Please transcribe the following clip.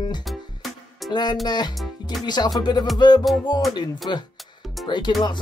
And then you give yourself a bit of a verbal warning for breaking lots